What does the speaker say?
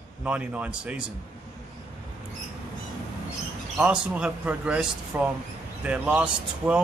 99 season. Arsenal have progressed from their last 12